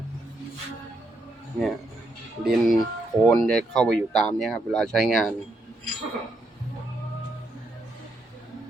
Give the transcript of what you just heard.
เนี่ย ดินโคลนจะเข้าไปอยู่ตามเนี้ยครับ เวลาใช้งาน